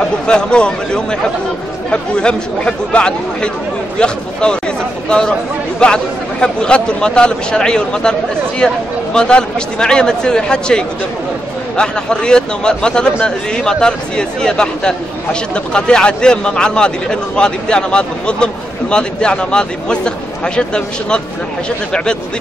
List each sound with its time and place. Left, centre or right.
0.0 s speech: centre
5.8 s speech: centre